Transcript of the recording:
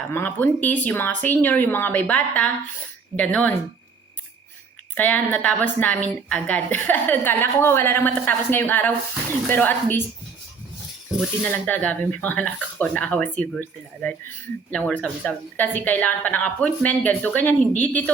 Mga buntis, yung mga senior, yung mga may bata, ganon. Kaya natapos namin agad. Kala ko nga wala nang matatapos ngayong araw. Pero at least, buti na lang talaga may mga anak ko, naawa siguro sila. Dahil ilang oras sabi. Kasi kailangan pa ng appointment, ganito, ganyan. Hindi dito.